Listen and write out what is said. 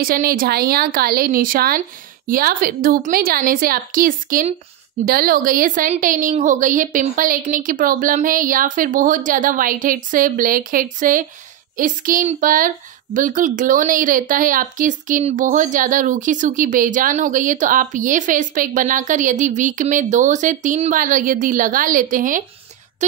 है, झाइयाँ, काले निशान या फिर धूप में जाने से आपकी स्किन डल हो गई है, सन टेनिंग हो गई है, पिंपल एक्ने की प्रॉब्लम है या फिर बहुत ज़्यादा वाइट हेड से, ब्लैक हेड से स्किन पर बिल्कुल ग्लो नहीं रहता है, आपकी स्किन बहुत ज़्यादा रूखी सूखी बेजान हो गई है, तो आप ये फेस पैक बनाकर यदि वीक में 2 से 3 बार यदि लगा लेते हैं तो।